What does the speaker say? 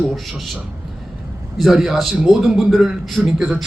주옵소서. 이 자리에 하신 모든 분들을 주님께서.